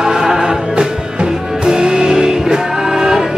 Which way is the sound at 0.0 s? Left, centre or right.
Centre.